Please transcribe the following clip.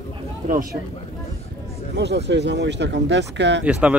Proszę. Można sobie zamówić taką deskę. Jest nawet